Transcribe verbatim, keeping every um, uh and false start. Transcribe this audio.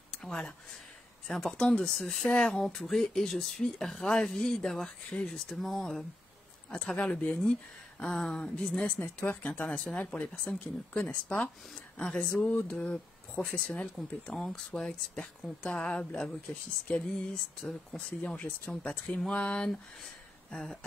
Voilà. C'est important de se faire entourer et je suis ravie d'avoir créé justement, euh, à travers le B N I, un business network international pour les personnes qui ne connaissent pas, un réseau de professionnels compétents, que ce soit experts comptables, avocats fiscalistes, conseillers en gestion de patrimoine, euh,